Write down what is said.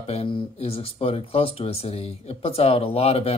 Weapon is exploded close to a city, it puts out a lot of